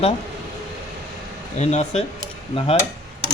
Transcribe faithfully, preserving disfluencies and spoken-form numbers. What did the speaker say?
এখানে আছে, না হয়।